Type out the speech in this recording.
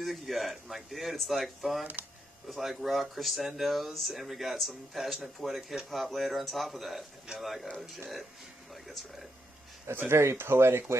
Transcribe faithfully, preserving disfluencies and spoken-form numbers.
Music you got? I'm like, dude, it's like funk with like rock crescendos, and we got some passionate poetic hip hop later on top of that. And they're like, oh shit. I'm like, that's right. That's a very poetic way.